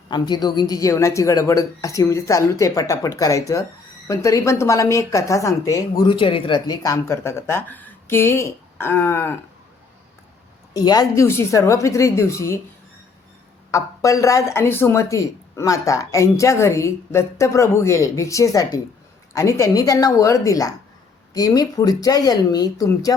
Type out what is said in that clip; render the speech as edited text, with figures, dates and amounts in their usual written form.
आमची दोघींची जेवणाची गडबड अशी म्हणजे चालूच आहे पटापट करायचं. पण तरी पण तुम्हाला मी एक कथा सांगते गुरुचरित्रातली काम करता करता, की याच दिवशी सर्वपित्री दिवशी अप्पलराज आणि सुमती माता यांच्या घरी दत्तप्रभू गेले भिक्षेसाठी आणि त्यांनी त्यांना वर दिला की मी पुढच्या जन्मी तुमच्या.